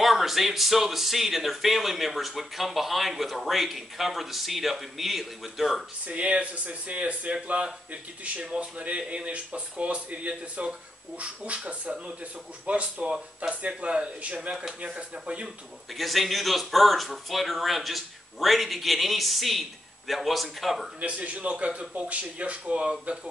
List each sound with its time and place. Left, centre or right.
0.0 s speech: centre
6.0 s a man's voice: right
15.4 s speech: centre
21.0 s a man's voice: right